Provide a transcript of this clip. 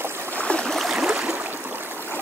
(no speech)